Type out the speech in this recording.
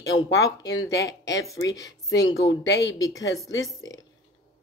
And walk in that every single day, because listen,